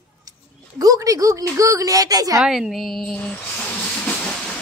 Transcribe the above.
ঘুগনি ঘুগনি ঘুগনি, এটাই। হয়নি।